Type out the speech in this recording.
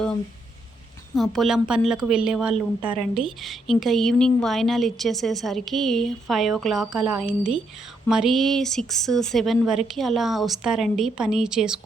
పొలం పనులకు వెళ్ళే వాళ్ళు ఉంటారండి. ఇంకా ఈవినింగ్ వాయినాలు ఇచ్చేసేసరికి 5 o'clock అలా అయింది. మరీ 6, 7 వరకు అలా వస్తారండి పని.